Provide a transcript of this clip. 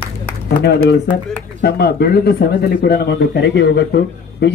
ಧನ್ಯವಾದಗಳು ಸರ್. ತಮ್ಮ ಬೆಳ್ಳಿದ ಸಮಯದಲ್ಲಿ ಕೂಡ ನಮ್ಮ ಒಂದು ಕರೆಗೆ ಹೋಗಟ್ಟು.